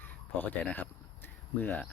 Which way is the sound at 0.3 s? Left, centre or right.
Left.